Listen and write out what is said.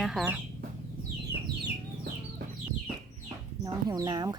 นะคะ น้องหิวน้ำ